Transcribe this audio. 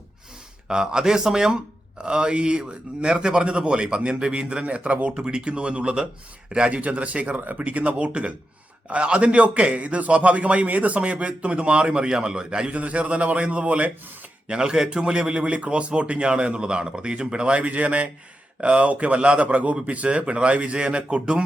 അതേസമയം ഈ നേരത്തെ പറഞ്ഞതുപോലെ പന്ന്യൻ രവീന്ദ്രൻ എത്ര വോട്ട് പിടിക്കുന്നു എന്നുള്ളത്, രാജീവ് ചന്ദ്രശേഖർ പിടിക്കുന്ന വോട്ടുകൾ, അതിന്റെയൊക്കെ ഇത് സ്വാഭാവികമായും ഏത് സമയത്തും ഇത് മാറി മറിയാമല്ലോ. രാജീവ് ചന്ദ്രശേഖർ തന്നെ പറയുന്നത് പോലെ ഞങ്ങൾക്ക് ഏറ്റവും വലിയ വെല്ലുവിളി ക്രോസ് വോട്ടിംഗ് ആണ് എന്നുള്ളതാണ്. പ്രത്യേകിച്ചും പിണറായി വിജയനെ ഒക്കെ വല്ലാതെ പ്രകോപിപ്പിച്ച് പിണറായി വിജയനെ കൊടും